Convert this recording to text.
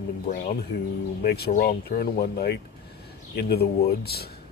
Brown, who makes a wrong turn one night into the woods.